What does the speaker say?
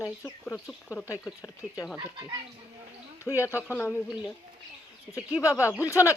চুপ করো চুপ করো, তাই করছে আর থুইছে আমাদেরকে। থুইয়া তখন আমি বললাম যে কি বাবা বলছো না?